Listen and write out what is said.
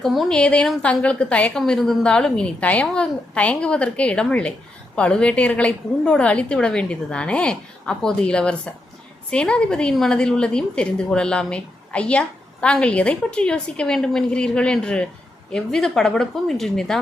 முன் ஏதேனும் தங்களுக்கு தயக்கம் இருந்திருந்தாலும் இனி தயங்குவதற்கே இடமில்லை. பழுவேட்டையர்களை பூண்டோடு அழித்து விட வேண்டியதுதானே. அப்போது இளவரசர் சேனாதிபதியின் மனதில் உள்ளதையும் தெரிந்து கொள்ளலாமே. ஐயா, தாங்கள் எதை பற்றி யோசிக்க வேண்டும் என்கிறீர்கள் என்று எவ்வித படபடப்பும் இன்றி.